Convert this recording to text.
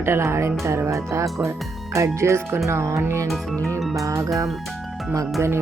ఆడిన తర్వాత కట్ చేసుకున్న ఆనియన్స్ని బాగా మగ్గని.